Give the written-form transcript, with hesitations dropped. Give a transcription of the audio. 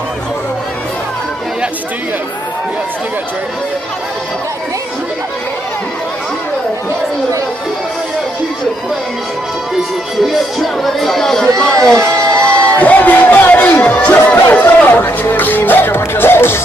Yeah, you actually do get drinks. We are traveling 8,000 miles. Everybody, just back up.